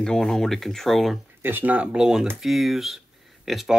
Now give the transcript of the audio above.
Going on with the controller. It's not blowing the fuse. It's